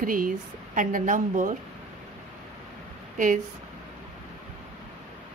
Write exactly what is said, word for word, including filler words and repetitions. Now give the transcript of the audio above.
Increase and the number is.